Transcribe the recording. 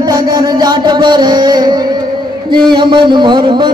Turgor Jat बरे जी अमन मोर।